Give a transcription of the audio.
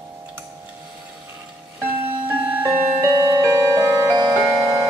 (no speech)